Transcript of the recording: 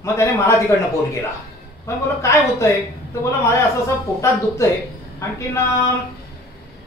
मग त्याने मला तिकडनं फोन केला. मग बोला काय होतंय, तर बोला माझ्या असं असं पोटात दुखतंय आणखीन.